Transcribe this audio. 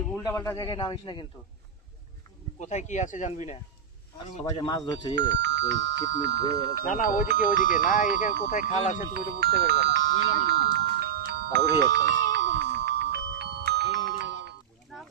উল্টা পাল্টা জায়গায় নামিস না কিন্তু, কোথায় কি আছে জানবি না। সবাই যে মাছ ধরছে, ওই ছিপ মিপ ধরে। না না, ওইদিকে ওইদিকে না, এখানে কোথায় খাল আছে তুমি তো বুঝতে পারবে না। উঠে যাচ্ছে।